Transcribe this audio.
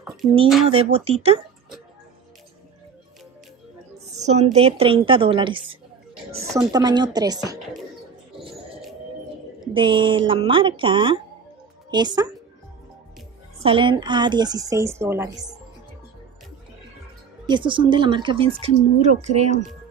Niño de botita. Son de $30. Son tamaño 13. De la marca esa salen a $16. Y estos son de la marca Vince Camuto, creo.